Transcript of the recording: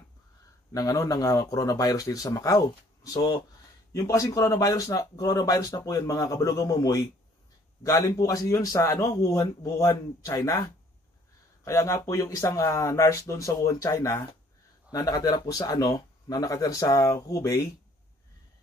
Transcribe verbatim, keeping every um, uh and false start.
ng ano ng uh, coronavirus dito sa Macau. So, yung po kasing coronavirus na coronavirus na po yun, mga kabalugang Momoy, galing po kasi yun sa ano Wuhan, Wuhan, China. Kaya nga po yung isang uh, nurse doon sa Wuhan, China na nakatira po sa ano, na nakatira sa Hubei.